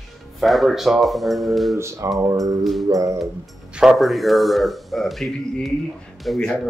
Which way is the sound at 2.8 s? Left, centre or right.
Right.